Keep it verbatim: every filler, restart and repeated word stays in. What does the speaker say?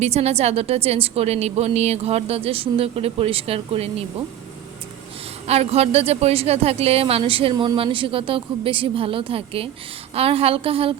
বিছানা চাদরটা চেঞ্জ করে নিব, নিয়ে ঘর দরজা সুন্দর করে পরিষ্কার করে নিব। আর ঘর দরজা পরিষ্কার থাকলে মানুষের মন মানসিকতাও খুব বেশি ভালো থাকে। আর হালকা হালকা।